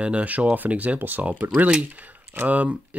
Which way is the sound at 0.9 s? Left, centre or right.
Right.